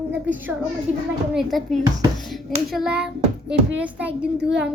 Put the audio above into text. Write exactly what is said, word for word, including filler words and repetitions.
সরম দিবেন না কেন এটা প্লিজ। ইনশাল্লাহ এই ফ্রিজটা একদিন ধুয়ে আমি।